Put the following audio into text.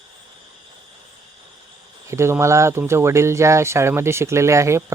इथे तुम्हाला तुमचे वडील ज्या शाळेमध्ये शिकलेले आहे.